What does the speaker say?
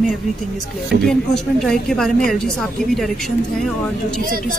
Everything is clear. Anti encroachment drive के बारे में एलजी साहब की भी डायरेक्शंस हैं और जो चीफ सेक्रेटरी।